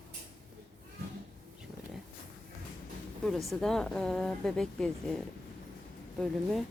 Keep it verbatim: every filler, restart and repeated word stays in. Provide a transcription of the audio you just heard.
Şöyle. Burası da e, bebek bezi bölümü.